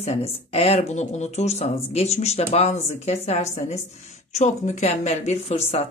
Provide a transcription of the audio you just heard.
Eğer bunu unutursanız, geçmişle bağınızı keserseniz çok mükemmel bir fırsat.